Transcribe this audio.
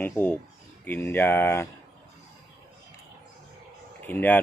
ผูกกินยา